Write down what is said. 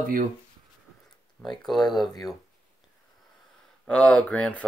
You. Michael, I love you. Oh, Grandfather.